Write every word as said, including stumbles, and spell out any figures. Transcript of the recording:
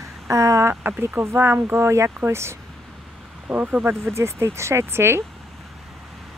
A aplikowałam go jakoś koło chyba dwudziestej trzeciej.